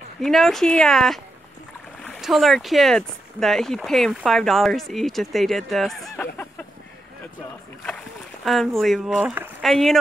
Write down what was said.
You know, he told our kids that he'd pay him $5 each if they did this. That's awesome. Unbelievable. And you know,